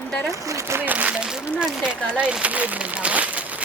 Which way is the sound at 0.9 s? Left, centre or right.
Right.